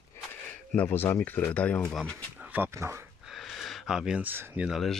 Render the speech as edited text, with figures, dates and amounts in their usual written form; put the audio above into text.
Nawozami, które dają Wam wapno. A więc nie należy.